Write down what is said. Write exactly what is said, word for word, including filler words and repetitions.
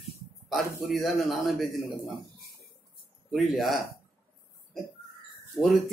பாட்டு புரியுதா இல்லை நானே பேசின்னு? புரியலையா? ஒரு.